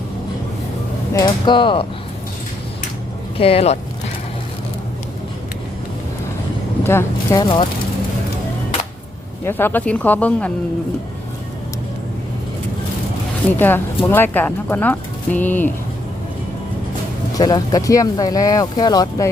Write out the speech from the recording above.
แล้วก็ แครอท จ้ะแครอท เดี๋ยวสาวกระถินขอเบิ้งอัน นี่จ้ะเบิ้งรายการเขาก่อนเนาะนี่ เสร็จแล้วกระเทียมได้แล้ว แครอทได้